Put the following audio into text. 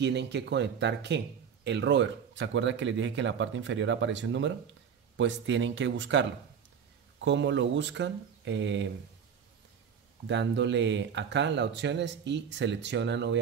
Tienen que conectar ¿qué? El rover. ¿Se acuerdan que les dije que en la parte inferior apareció un número? Pues tienen que buscarlo. ¿Cómo lo buscan? Dándole acá las opciones y seleccionan obviamente.